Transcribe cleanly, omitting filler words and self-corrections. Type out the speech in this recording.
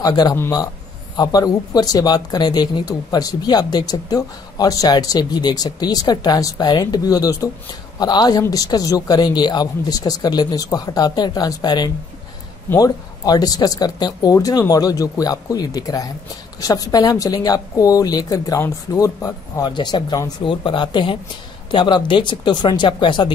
अगर हम ऊपर से बात करें देखने तो ऊपर से भी आप देख सकते हो और साइड से भी देख सकते हो। इसका ट्रांसपेरेंट भी हो दोस्तों। और आज हम डिस्कस जो करेंगे, अब हम डिस्कस कर लेते हैं, इसको हटाते हैं ट्रांसपेरेंट मोड और डिस्कस करते हैं ओरिजिनल मॉडल जो कोई आपको ये दिख रहा है। तो सबसे पहले हम चलेंगे आपको लेकर ग्राउंड फ्लोर पर, और जैसे आप ग्राउंड फ्लोर पर आते हैं तो यहाँ पर आप देख सकते हो फ्रंट से आपको ऐसा।